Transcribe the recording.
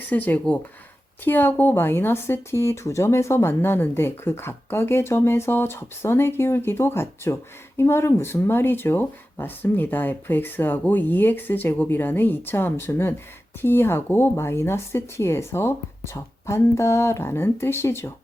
X제곱 t하고 마이너스 t 두 점에서 만나는데 그 각각의 점에서 접선의 기울기도 같죠. 이 말은 무슨 말이죠? 맞습니다. fx하고 2x제곱이라는 2차 함수는 t하고 마이너스 t에서 접한다라는 뜻이죠.